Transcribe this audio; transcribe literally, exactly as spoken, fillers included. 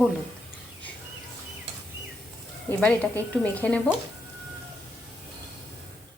হলুদ। এবার এটাকে একটু মেখে নেব।